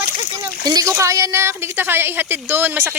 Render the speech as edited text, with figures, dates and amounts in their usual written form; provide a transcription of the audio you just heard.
Hindi ko kaya na. Hindi kita kaya ihatid doon. Masakit.